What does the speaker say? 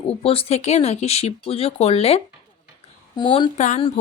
উপোস থেকে নাকি শিব পুজো করলে মন প্রাণ।